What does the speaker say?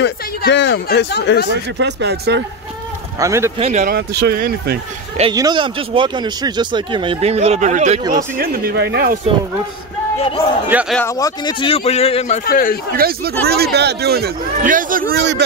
Damn, where's your press badge, sir? I'm independent. I don't have to show you anything. Hey, you know that I'm just walking on the street just like you, man. You're being a little bit ridiculous. You're walking into me right now, so what's... Yeah, I'm walking into you, but you're in my face. You guys look really bad doing this. You guys look really bad.